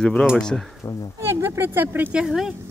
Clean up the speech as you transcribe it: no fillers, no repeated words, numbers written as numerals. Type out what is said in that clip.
Зібралися. Понятно. Якби прицеп притягли.